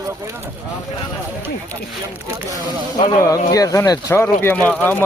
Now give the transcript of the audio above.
1106 રૂપિયામાં આમ.